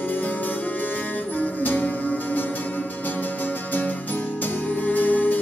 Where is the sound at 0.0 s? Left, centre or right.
Left.